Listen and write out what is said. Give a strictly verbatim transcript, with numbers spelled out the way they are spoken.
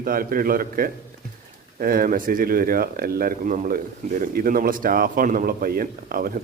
താല്പര്യമുള്ളവരൊക്കെ മെസ്സേജിൽ വരിക. എല്ലാവർക്കും നമ്മൾ തരും. ഇത് നമ്മളെ സ്റ്റാഫാണ്, നമ്മളെ പയ്യൻ. അവന്.